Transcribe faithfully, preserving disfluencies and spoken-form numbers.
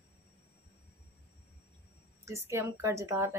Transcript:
जिसके हम कर्जदार।